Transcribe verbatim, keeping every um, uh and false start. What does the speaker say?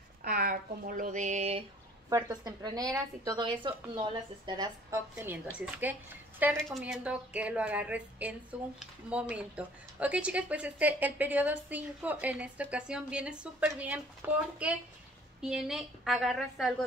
Ah, como lo de ofertas tempraneras y todo eso, no las estarás obteniendo. Así es que te recomiendo que lo agarres en su momento. Ok, chicas, pues este, el periodo cinco en esta ocasión viene súper bien porque viene, agarras algo.